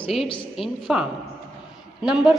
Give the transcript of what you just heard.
Seeds in farm. Number